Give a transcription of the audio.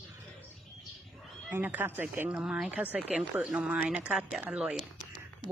นี่นะคะ ใส่แกงหน่อไม้ค่ะใส่แกงเปิดหน่อไม้นะคะ จะอร่อย